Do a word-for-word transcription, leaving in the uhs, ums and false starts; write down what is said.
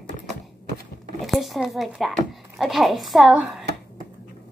It just says like that. Okay, so.